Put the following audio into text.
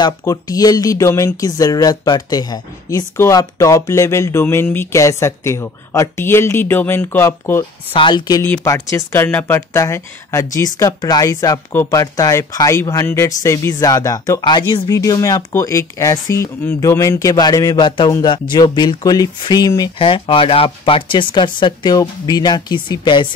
आपको TLD domain की ज़रूरत पड़ते हैं। इसको आप top level domain भी कह सकते हो। और TLD domain को आपको साल के लिए परचेस करना पड़ता है और जिसका प्राइस आपको पड़ता है 500 से भी ज़्यादा। तो आज इस वीडियो में आपको एक ऐसी डोमेन के बारे में बताऊंगा जो बिल्कुल ही फ्री में है और आप परचेस कर सकते हो बिना किसी पैसे।